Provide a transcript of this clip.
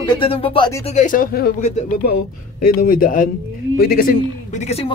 Ganda ng baba dito, guys, oh. Maganda baba, oh. Ayun, oh, may daan. Pwede kasing.